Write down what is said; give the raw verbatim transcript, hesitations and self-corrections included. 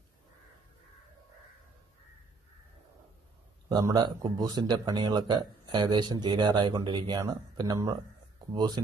നമ്മുടെ കുബൂസിന്റെ പണികളൊക്കെ ഏകദേശം തീരാറായിക്കൊണ്ടിരിക്കുകയാണ്. പിന്നെ നമ്മൾ കുബൂസിന്റെ.